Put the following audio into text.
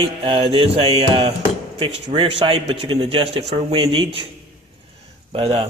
It is a fixed rear sight, but you can adjust it for windage. But